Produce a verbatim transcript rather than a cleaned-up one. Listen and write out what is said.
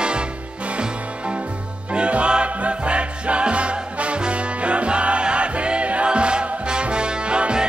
You are perfection. You're my ideal.